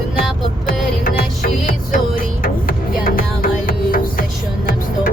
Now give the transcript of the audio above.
На папері наші зорі. Я намалюю все, що нам з тобою.